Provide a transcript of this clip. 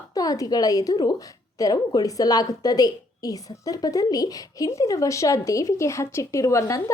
ಭಕ್ತಾದಿಗಳ ಎದುರು ತೆರವುಗೊಳಿಸಲಾಗುತ್ತದೆ. ಈ ಸಂದರ್ಭದಲ್ಲಿ ಹಿಂದಿನ ವರ್ಷ ದೇವಿಗೆ ಹಚ್ಚಿಟ್ಟಿರುವ ನಂದ.